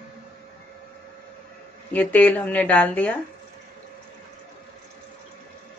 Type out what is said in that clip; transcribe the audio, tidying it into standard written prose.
ये तेल हमने डाल दिया।